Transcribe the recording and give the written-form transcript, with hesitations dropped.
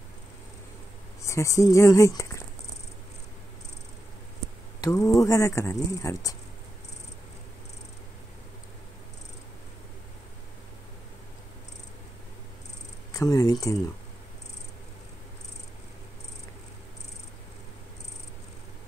写真じゃないんだから。動画だからね、はるちゃん。カメラ見てんの。